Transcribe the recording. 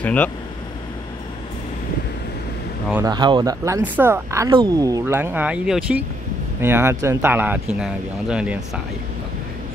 全了。然后呢，还有我的蓝色阿鲁蓝 R167，哎呀，它真的大拉停在那边，我真的有点傻眼。